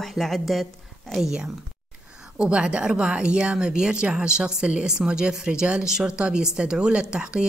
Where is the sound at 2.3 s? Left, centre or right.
Centre.